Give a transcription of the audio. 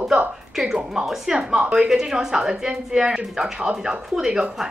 的这种毛线帽，有一个这种小的尖尖，是比较潮、比较酷的一个款。